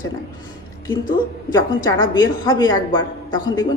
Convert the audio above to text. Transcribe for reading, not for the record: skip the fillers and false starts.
না। কিন্তু যখন চারা বের হবে একবার, তখন দেখবেন।